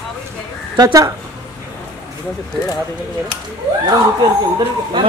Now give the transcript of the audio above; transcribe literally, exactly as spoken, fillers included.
चाचा। मैडम रुकिए रुकिए, उधर।